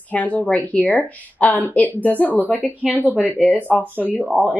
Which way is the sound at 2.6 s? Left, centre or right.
Centre.